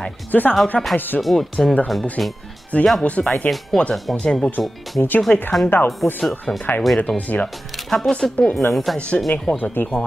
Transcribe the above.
13 Ultra 拍食物真的很不行，只要不是白天或者光线不足，你就会看到不是很开胃的东西了。它不是不能在室内或者低光。